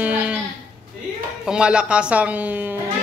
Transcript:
Pangmalakasang.